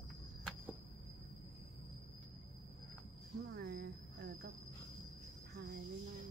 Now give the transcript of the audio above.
Hnub no koj hais li no.